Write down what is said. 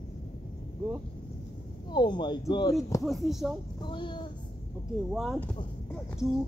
Go. Oh my God. Bridge position. Oh yes. Okay, 1, 2.